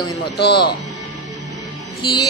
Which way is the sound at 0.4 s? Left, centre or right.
Left.